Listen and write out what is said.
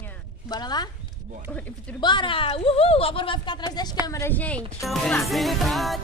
Bora lá? Bora. Bora! Uhul! O Álvaro vai ficar atrás das câmeras, gente. Vamos lá.